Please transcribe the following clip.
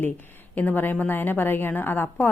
എന്ന് പറയുമ്പോൾ നയന പറയുകയാണ്, അതപ്പോൾ.